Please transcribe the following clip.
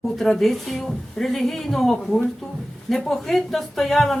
Традицію релігійного культу непохитно стояла.